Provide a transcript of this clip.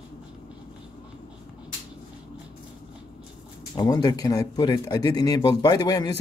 I wonder, can I put it? I did enable, by the way, I'm using